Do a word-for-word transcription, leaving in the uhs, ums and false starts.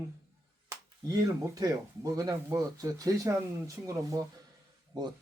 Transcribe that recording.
이해를 못해요. 뭐 그냥 뭐 저 제시한 친구는 뭐 뭐.